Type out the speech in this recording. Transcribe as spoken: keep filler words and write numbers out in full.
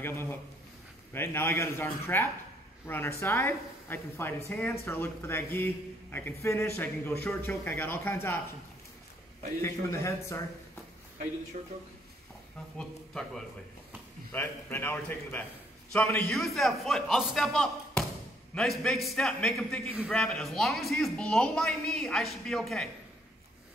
I got my hook. Right now I got his arm trapped. We're on our side. I can fight his hand, start looking for that gi. I can finish. I can go short choke. I got all kinds of options. Kick him in the head, sorry. How you do the short choke? Huh? We'll talk about it later. Right? Right now we're taking the back. So I'm gonna use that foot. I'll step up. Nice big step. Make him think he can grab it. As long as he is below my knee, I should be okay.